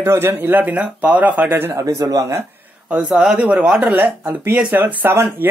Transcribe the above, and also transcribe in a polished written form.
Hydrogen இல்ல அப்படின்னா power of hydrogen அப்படின்னு சொல்லுவாங்க. அதாவது ஒரு வாட்டர்ல அந்த pH level 7.